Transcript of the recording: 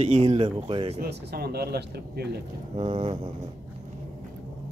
Enli buqa ekan. Siloska somonda aralashtirib berilyapti. Ha.